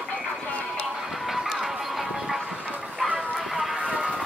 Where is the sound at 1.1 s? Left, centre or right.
Centre.